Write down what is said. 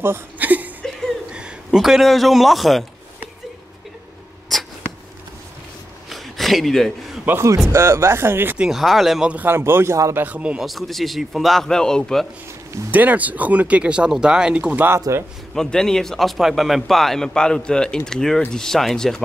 Hoe kun je er nou zo om lachen? Geen idee. Maar goed, wij gaan richting Haarlem, want we gaan een broodje halen bij Gamon. Als het goed is, is hij vandaag wel open. Dennert's groene kikker staat nog daar en die komt later. Want Danny heeft een afspraak bij mijn pa. En mijn pa doet interieurdesign, zeg maar.